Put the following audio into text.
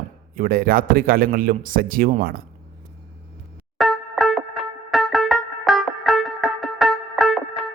ഇവിടെ രാത്രികാലങ്ങളിലും സജീവമാണ്.